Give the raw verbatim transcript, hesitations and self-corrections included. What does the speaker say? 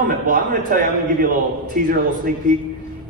Well, I'm gonna tell you, I'm gonna give you a little teaser, a little sneak peek.